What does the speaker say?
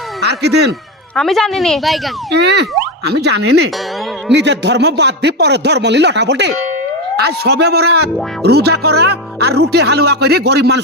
আর কি দিন? আমি জানি নি। আমি জানি নি। নিজের ধর্ম বাদ দিয়ে পরের ধর্ম লি লটা বটে। আজ শবে বরাত, রোজা করা আর রুটি হালুয়া করে গরিব মানুষ।